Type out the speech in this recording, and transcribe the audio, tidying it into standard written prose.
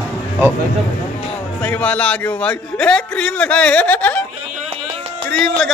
सही वाला आ गया भाई। ए क्रीम लगाए, क्रीम लगा।